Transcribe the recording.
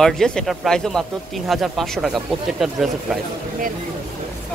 Gorgeous, এটার প্রাইসও মাত্র 3500 টাকা প্রত্যেকটা ড্রেসের প্রাইস।